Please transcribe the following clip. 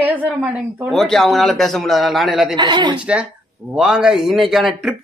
பேச மாட்டேங்க. ஓகே, அவங்களால பேச முடியல, அதனால நானே எல்லாத்தையும் பேசி முடிச்சிட்டேன். வாங்க இன்னைக்கான ட்ரிப்.